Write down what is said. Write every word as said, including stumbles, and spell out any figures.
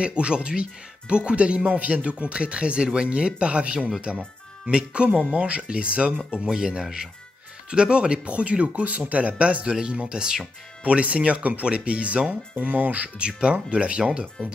Aujourd'hui, beaucoup d'aliments viennent de contrées très éloignées, par avion notamment. Mais comment mangent les hommes au Moyen Âge ? Tout d'abord, les produits locaux sont à la base de l'alimentation. Pour les seigneurs comme pour les paysans, on mange du pain, de la viande, on